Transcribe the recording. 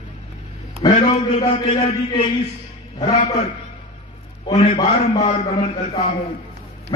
मैं लोक देवता तेजाजी के इस धरा पर उन्हें बारंबार नमन करता हूं।